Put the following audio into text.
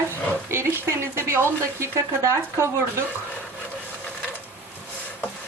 Eriştemizi bir 10 dakika kadar kavurduk.